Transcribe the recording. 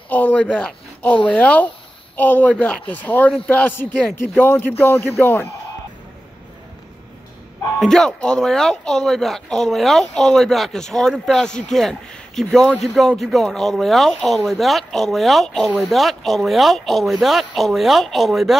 All the way back. All the way out, all the way back. As hard and fast as you can. Keep going, keep going, keep going. And go. All the way out, all the way back. All the way out, all the way back. As hard and fast as you can. Keep going, keep going, keep going. All the way out, all the way back, all the way out, all the way back, all the way out, all the way back, all the way out, all the way back.